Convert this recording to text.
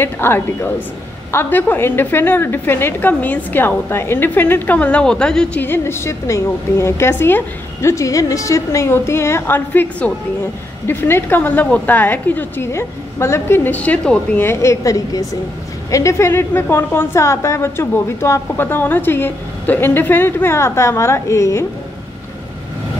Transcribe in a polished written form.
Articles. अब देखो indefinite और डिफिनिट का मीन्स क्या होता है। इंडेफिनिट का मतलब होता है जो चीज़ें निश्चित नहीं होती हैं। कैसी हैं? जो चीज़ें निश्चित नहीं होती हैं, अनफिक्स होती हैं। डिफिनिट का मतलब होता है कि जो चीज़ें मतलब कि निश्चित होती हैं एक तरीके से। इंडेफिनिट में कौन कौन सा आता है बच्चों, वो भी तो आपको पता होना चाहिए। तो इंडेफिनिट में आता है हमारा ए।